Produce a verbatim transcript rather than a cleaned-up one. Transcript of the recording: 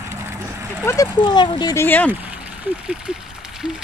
What did the pool ever do to him?